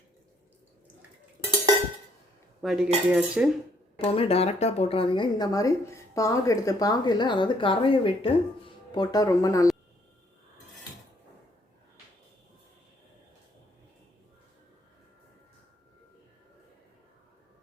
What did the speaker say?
வடிகட்டியாச்சு. எப்போவுமே டேரெக்டாக போட்டுறாதீங்க. இந்த மாதிரி பாகு எடுத்து, பாகு இல்லை, அதாவது கரையை விட்டு போட்டால் ரொம்ப நல்லா.